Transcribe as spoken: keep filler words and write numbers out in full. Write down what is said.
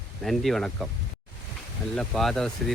நன்றி, வணக்கம். நல்ல பாத வசதி.